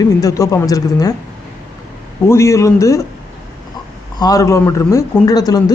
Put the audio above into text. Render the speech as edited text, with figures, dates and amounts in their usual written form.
இந்த தோப்பு அமைஞ்சிருக்குதுங்க. ஊதியூர்லேருந்து 6 கிலோமீட்டரும், குண்டடத்துலேருந்து